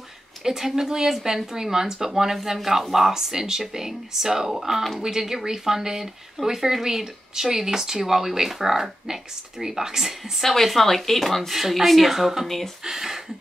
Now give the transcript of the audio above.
It technically has been 3 months, but one of them got lost in shipping. So we did get refunded, but we figured we'd show you these two while we wait for our next 3 boxes. That way it's not like 8 months till you see us open these.